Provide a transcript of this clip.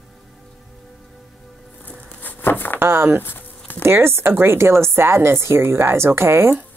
There's a great deal of sadness here, you guys, okay?